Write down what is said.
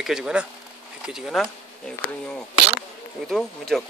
벗겨지거나 예, 그런 경우 없고 여기도 문제 없고.